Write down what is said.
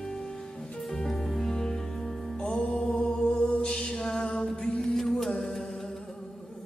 All shall be well.